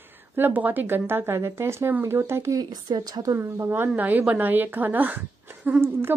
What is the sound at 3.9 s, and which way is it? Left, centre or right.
A woman's voice, right.